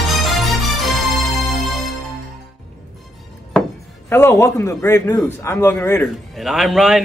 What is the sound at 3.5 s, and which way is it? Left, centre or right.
Speech, centre.